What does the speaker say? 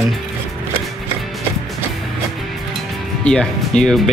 Yeah, you